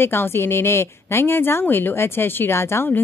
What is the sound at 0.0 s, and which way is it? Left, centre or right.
A woman's voice, left.